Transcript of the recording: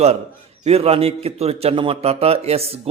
Veer Rani Kittur Chennamma Tata S.